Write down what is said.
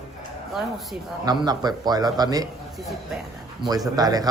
160ครับ น้ำหนักปล่อยๆ แล้วตอนนี้ 48ครับ มวยสไตล์อะไรครับ